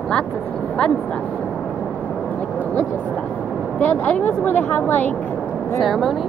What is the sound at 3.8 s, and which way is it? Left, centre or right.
Speech, left.